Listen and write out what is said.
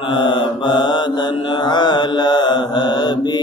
أبدا على.